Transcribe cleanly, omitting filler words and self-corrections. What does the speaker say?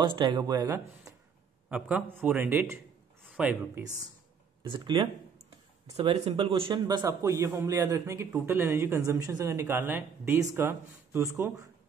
Cost आएगा वो आएगा आपका 405 rupees. Is it clear? It's a very simple question. बस आपको ये फॉर्मूला याद रखना है कि total energy consumption अगर निकालना है डेज का तो उसको